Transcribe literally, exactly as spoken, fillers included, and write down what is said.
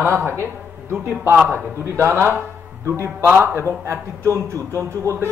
থাকে, দুটি পা থাকে, দুটি ডানা, দুটি পা এবং একটি চঞ্চু। চঞ্চু বলতে।